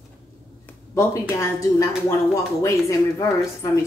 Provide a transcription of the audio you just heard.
Both of you guys do not want to walk away is in reverse from each